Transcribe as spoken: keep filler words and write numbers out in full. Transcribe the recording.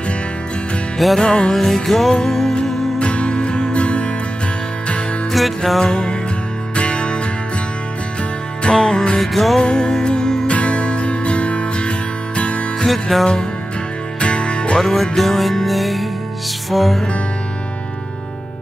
That only ghosts could know. Only ghosts could know what we're doing this for.